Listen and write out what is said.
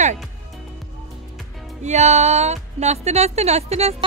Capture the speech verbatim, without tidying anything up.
ইয়া, নাচতে নাচতে নাচতে নাচতে।